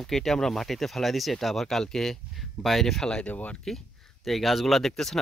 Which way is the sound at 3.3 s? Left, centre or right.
Left.